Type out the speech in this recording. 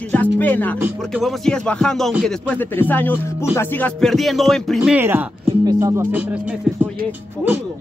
Das pena, porque huevón sigues bajando aunque después de 3 años, puta, sigas perdiendo en primera. He empezado hace 3 meses, oye, cojudo.